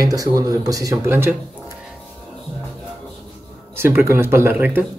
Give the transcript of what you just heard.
30 segundos en posición plancha, siempre con la espalda recta.